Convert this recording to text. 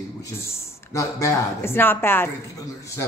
Which is not bad. It's not bad.